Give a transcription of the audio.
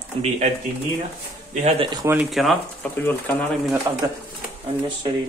بالدنينة. لهذا إخواني الكرام، فطيور الكناري من الأفضل أن نشتري.